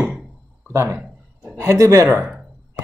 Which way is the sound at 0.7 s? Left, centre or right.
Right.